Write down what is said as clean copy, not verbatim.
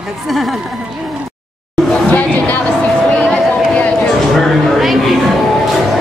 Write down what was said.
Judge it now to see. Very, very unique.